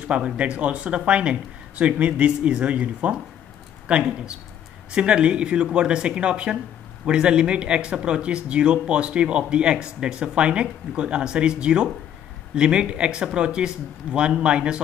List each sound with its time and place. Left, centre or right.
0.1 s speech: right